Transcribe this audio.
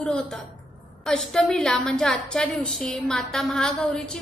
होतात. अष्टमीला म्हणजे आजच्या दिवशी माता महागौरीची.